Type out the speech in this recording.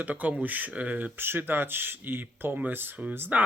To komuś przydać i pomysł.